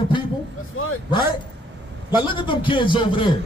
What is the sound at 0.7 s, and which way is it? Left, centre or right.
Speech, left.